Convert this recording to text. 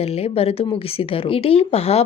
ಬರೆದು ಮುಗಿಸಿದರು. ಇಡೀ.